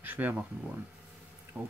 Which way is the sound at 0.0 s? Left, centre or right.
Right.